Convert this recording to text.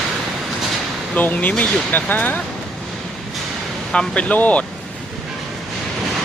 ลงนี้ไม่หยุดนะคะ ทำเป็นโลด